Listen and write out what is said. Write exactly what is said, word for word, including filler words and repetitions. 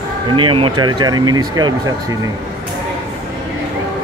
Ini yang mau cari-cari mini scale bisa ke sini.